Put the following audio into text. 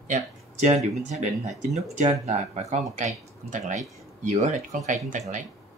Yeah. Trên thì mình xác định là chính nút trên là phải có một cây chúng ta cần lấy, giữa là có cây chúng ta cần lấy.